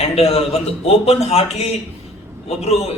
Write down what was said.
And ಒಂದು open Hartley ಒಬ್ರು.